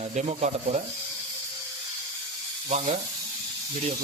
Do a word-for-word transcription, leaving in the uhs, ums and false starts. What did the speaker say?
Demo காட்ட போகிறேன். வாங்க வீடியோ.